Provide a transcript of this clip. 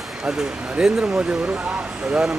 ಅದು ನರೇಂದ್ರ ಮೋದಿಯವರು ಪ್ರಧಾನ.